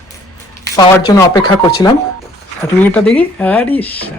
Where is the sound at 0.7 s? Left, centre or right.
Centre.